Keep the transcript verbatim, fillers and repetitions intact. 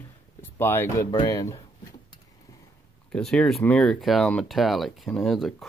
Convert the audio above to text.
Just buy a good brand. Because here's Miracal Metallic, and it has a